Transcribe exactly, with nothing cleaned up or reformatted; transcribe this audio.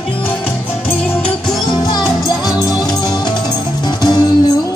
Rinduku padamu. Dulu.